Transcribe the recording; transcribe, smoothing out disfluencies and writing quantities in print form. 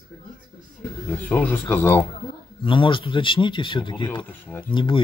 Я все уже сказал. Ну, может, уточните все-таки? Не буду я уточнять. Не будете.